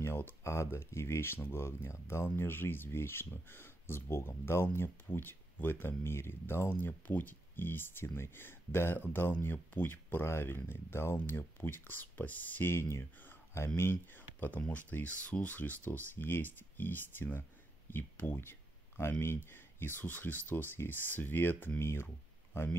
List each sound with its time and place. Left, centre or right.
0.0 s speech: left
14.7 s speech: left